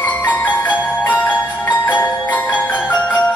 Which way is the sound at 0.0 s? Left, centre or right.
Left.